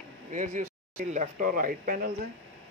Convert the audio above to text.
Where you left और right panels हैं।